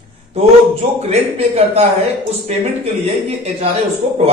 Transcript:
तो जो रेंट पे करता है उस पेमेंट के लिए ये एचआरए उसको प्रोवाइड।